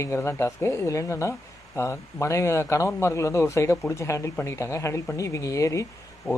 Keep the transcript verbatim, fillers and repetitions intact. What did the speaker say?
அப்படிங்கிறது தான் டாஸ்க்கு. இதில் என்னென்னா, மனைவி கணவன்மார்கள் வந்து ஒரு சைடாக பிடிச்சி ஹேண்டில் பண்ணிக்கிட்டாங்க. ஹேண்டில் பண்ணி இவங்க ஏறி.